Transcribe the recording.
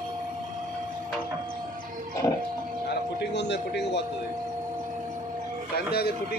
ఆడ పుట్టింగ్ ఉంది, పుట్టింగ్ పోతుంది. అంతే, అది పుట్టింగ్.